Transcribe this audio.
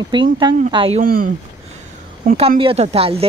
Pintan, hay un cambio total.